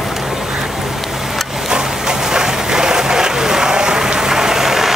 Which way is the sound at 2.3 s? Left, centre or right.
Centre.